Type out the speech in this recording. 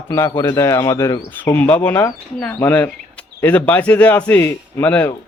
না করে দেয় আমাদের সম্ভাবনা না। মানে এই যে বাইসে যে আছি, মানে।